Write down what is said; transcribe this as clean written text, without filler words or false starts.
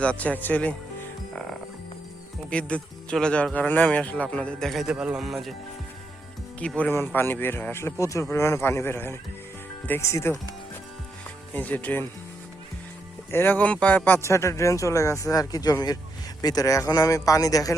যাচ্ছে। অ্যাকচুয়ালি বিদ্যুৎ চলে যাওয়ার কারণে আমি আসলে আপনাদের দেখাইতে পারলাম না যে কি পরিমাণ পানি বের হয়। আসলে প্রচুর পরিমাণে পানি বের হয়, আমি দেখছি তো। এই যে ড্রেন, এরকম প্রায় 5-6টা ড্রেন চলে গেছে আর কি জমির ভিতরে। এখন আমি পানি দেখাইলাম।